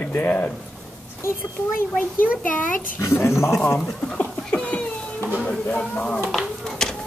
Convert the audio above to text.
Dad. It's a boy, like you, Dad. And Mom. You look like Dad and Mom.